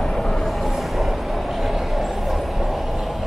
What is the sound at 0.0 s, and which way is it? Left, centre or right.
Vehicle, centre.